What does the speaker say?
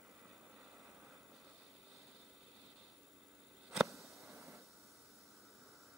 (no speech)